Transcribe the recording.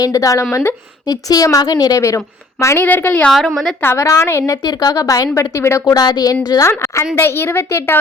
வேண்டுதாலும் வந்து நிச்சயமாக நிறைவேறும். மனிதர்கள் யாரும் வந்து தவறான எண்ணத்திற்காக பயன்படுத்தி விடக்கூடாது என்றுதான் அந்த 28வது.